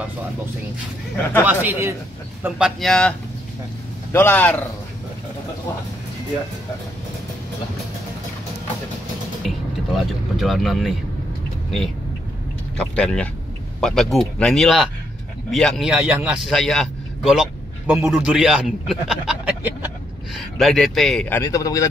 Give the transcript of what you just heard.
Langsung unboxing. Masih di tempatnya dolar. Iya. Nih, kita lanjut perjalanan nih. Nih, kaptennya Pak Teguh. Nah, inilah biangnya yang ngasih saya golok membunuh durian. Dari DT. Nah, ini teman-teman kita.